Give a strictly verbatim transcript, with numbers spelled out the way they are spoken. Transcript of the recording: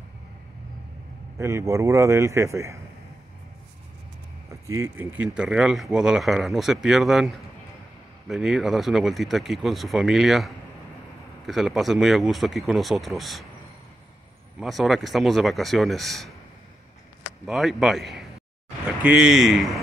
El guarura del jefe. Aquí en Quinta Real, Guadalajara. No se pierdan venir a darse una vueltita aquí con su familia. Que se la pasen muy a gusto aquí con nosotros. Más ahora que estamos de vacaciones. Bye, bye. Aquí.